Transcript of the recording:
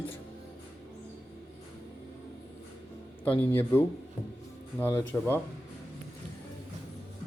Tani nie był, no ale trzeba.